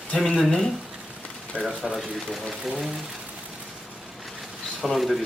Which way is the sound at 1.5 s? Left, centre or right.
Left.